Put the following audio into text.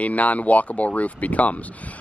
A non-walkable roof becomes.